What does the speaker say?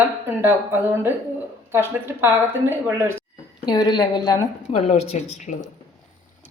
ഉണ്ടാവും. അതുകൊണ്ട് കഷ്ണത്തിന് പാകത്തിന് വെള്ളം ഒഴിച്ച് ഈ ഒരു ലെവലിലാണ് വെള്ളം ഒഴിച്ച് വെച്ചിട്ടുള്ളത്.